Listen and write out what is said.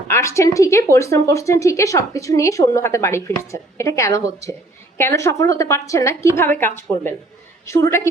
আসছেন ঠিকই, পরিশ্রম করছেন ঠিকই, সবকিছু নিয়ে শূন্য হাতে বাড়ি ফিরছেন। এটা কেন হচ্ছে? কেন সফল হতে পারছেন না? কিভাবে কাজ করবেন? শুরুটা।